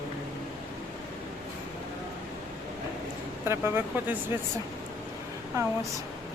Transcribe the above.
Треба виходити звідси. А ось.